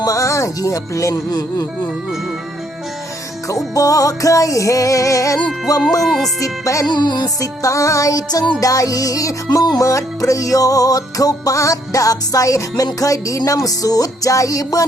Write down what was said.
มาเหยียบเล่น เขาบ่เคยเห็นว่ามึงสิเป็นสิตายจั่งใด มึงหมดประโยชน์เขาปาดดากใส่ แม่นเคยดีนำสุดใจเบื่อ